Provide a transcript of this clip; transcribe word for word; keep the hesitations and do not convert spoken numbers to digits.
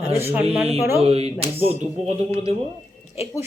তাদের সম্মান করো, ব্যাস। দুব্বো দুব্বো কতগুলো দেবো? একুশ।